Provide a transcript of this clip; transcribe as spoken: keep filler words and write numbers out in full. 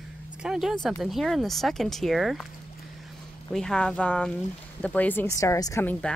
It's kind of doing something. Here in the second tier, we have um, the Blazing Stars coming back.